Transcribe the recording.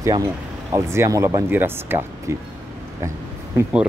Alziamo la bandiera a scacchi. Non